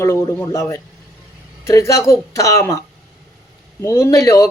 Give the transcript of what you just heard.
ോടുമുള്ളവൻ. ത്രികകുപ്താമ, മൂന്ന്.